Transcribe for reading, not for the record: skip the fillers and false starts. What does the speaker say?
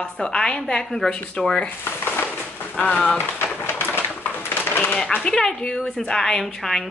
So I am back from the grocery store. And I figured I'd do, since I am trying